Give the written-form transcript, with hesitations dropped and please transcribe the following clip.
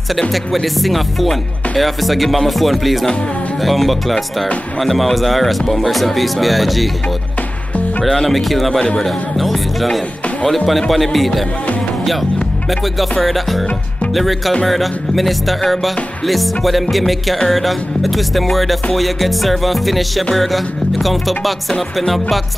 So them take with the singer phone. Hey, officer, give me my phone, please, now. Bumba clot star. Man, them always a harass bumba. Rest in peace, B.I.G. Brother, I know me kill nobody, brother. No, John. Only panny beat them. Yo, make we go further. Lyrical murder, Minister Herba. List what them gimmick you heard. I twist them word before you get served and finish your burger. You come for boxing up in a box.